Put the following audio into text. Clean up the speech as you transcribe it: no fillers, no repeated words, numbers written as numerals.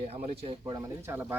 అమలు చేయకపోవడం అనేది చాలా.